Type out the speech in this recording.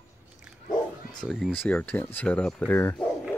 So you can see our tent set up there.